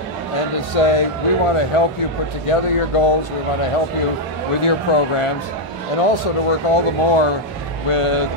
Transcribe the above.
And to say, we want to help you put together your goals, we want to help you with your programs, and also to work all the more with